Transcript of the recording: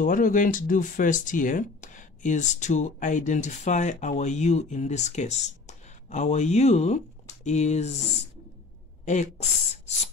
So what we're going to do first here is to identify our u in this case. Our u is x.